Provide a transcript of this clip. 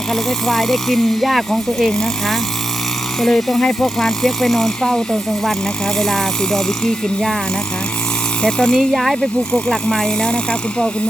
ค่ะลูกให้ควายได้กินหญ้าของตัวเองนะคะ ก็เลยต้องให้พ่อควานเปียกไปนอนเฝ้าตอนกลางวันนะคะ เวลาสีดอบิกกี้กินหญ้านะคะ แต่ตอนนี้ย้ายไปผูกกกหลักใหม่แล้วนะคะ คุณพ่อคุณแม่